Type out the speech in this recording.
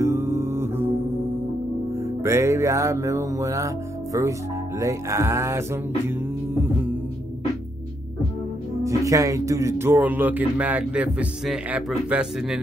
Baby, I remember when I first laid eyes on you. She came through the door looking magnificent, effervescent in.